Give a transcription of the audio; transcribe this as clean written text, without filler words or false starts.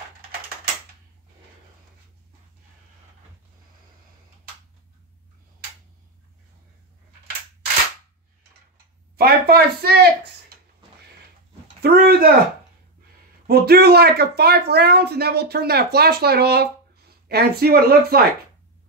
5.56 through the, we'll do like a 5 rounds and then we'll turn that flashlight off and see what it looks like.